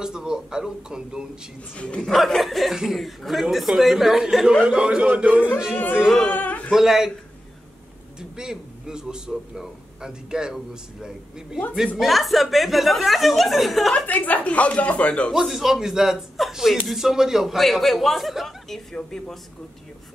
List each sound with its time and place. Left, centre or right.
0.0 s a man's voice: centre
2.0 s speech: centre
4.6 s a man's voice: right
6.3 s a sound: left
6.7 s a man's voice: centre
8.2 s a man's voice: centre
12.0 s speech: centre
14.0 s speech: left
15.3 s a man's voice: centre
18.9 s speech: centre